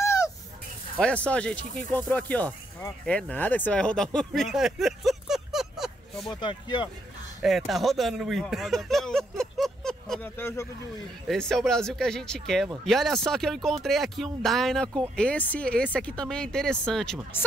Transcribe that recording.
Olha só, gente, o que que encontrou aqui, ó. Ó. É nada que você vai rodar um Wii. Só botar aqui, ó. É, tá rodando no Wii. Ó, roda até o jogo de Wii. Esse é o Brasil que a gente quer, mano. E olha só que eu encontrei aqui um Dynaco. Esse aqui também é interessante, mano.